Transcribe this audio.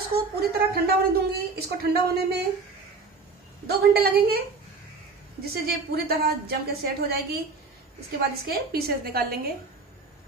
इसको पूरी तरह ठंडा होने दूंगी। इसको ठंडा होने में 2 घंटे लगेंगे, जिससे ये पूरी तरह जम के सेट हो जाएगी। इसके बाद इसके पीसेस निकाल लेंगे।